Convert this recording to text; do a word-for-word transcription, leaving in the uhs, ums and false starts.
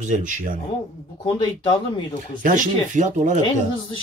Güzel bir şey yani. Ama bu konuda iddialı Mi dokuz. Ya şimdi fiyat olarak da en hızlı.